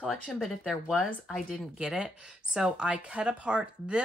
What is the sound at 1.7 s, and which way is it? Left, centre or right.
Speech, right.